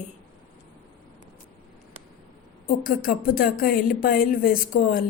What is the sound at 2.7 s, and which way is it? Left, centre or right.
Speech, left.